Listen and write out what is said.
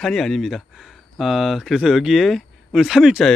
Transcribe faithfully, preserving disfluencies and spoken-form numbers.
산이 아닙니다. 아, 그래서 여기에 오늘 삼 일째예요.